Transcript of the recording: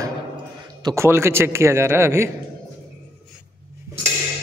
तो खोल के चेक किया जा रहा है अभी।